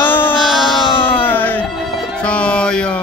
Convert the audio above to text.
Ay, sayang.